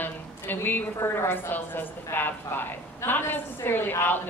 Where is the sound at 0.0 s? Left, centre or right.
Left.